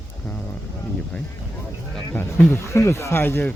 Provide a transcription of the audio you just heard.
আমার ইয়ে ভাই, হ্যাঁ, সুন্দর সুন্দর সাইজের।